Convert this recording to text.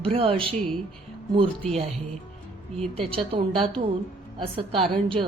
अशी मूर्ती आहे. त्याच्या तोंडातून असं कारंज.